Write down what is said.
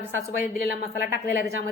सासूबाईने दिलेला मसाला टाकलेला आहे त्याच्यामध्ये.